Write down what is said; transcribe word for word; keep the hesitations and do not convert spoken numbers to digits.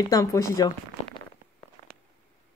일단 보시죠.